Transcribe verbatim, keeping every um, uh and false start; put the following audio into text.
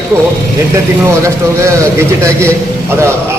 ಎಂಟನೇ ತಿಂಗಳು August gazette ಆಗಿ ಅದರ.